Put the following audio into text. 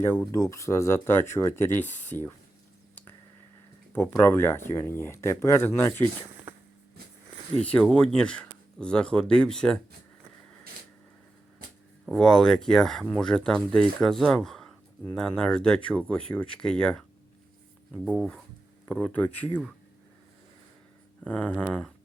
Для удобства затачувати різців. Поправляти, вернее. Тепер, значить, і сьогодні ж заходився вал, як я, може, там де й казав, на наждачок ось очки я був проточив. Ага.